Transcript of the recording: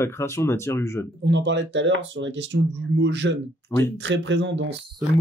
La création d'un tiers-lieu jeune. On en parlait tout à l'heure sur la question du mot jeune, qui est très présent dans ce